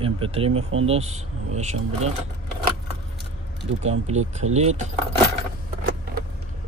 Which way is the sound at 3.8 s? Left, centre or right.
Centre.